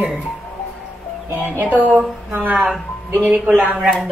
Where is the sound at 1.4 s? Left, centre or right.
Right.